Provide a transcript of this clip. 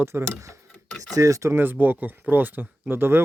Отвори. З цієї сторони збоку просто надавив.